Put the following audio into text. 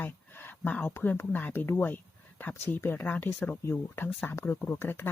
มาเอาเพื่อนพวกนายไปด้วย ทับชี้ไปร่างที่สลบอยู่ทั้งสามกลัวๆก